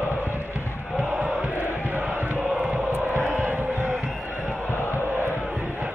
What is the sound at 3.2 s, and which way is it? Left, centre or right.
Crowd, right.